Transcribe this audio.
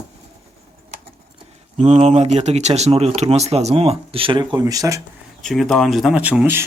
Bunun normalde yatak içerisinde oraya oturması lazım ama dışarıya koymuşlar. Çünkü daha önceden açılmış.